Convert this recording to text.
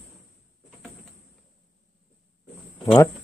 What?